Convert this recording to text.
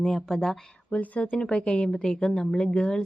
അപ്പോൾ അതാ ഉത്സവത്തിന് പോയി കഴിയുമ്പോഴത്തേക്കും നമ്മൾ ഗേൾസ്.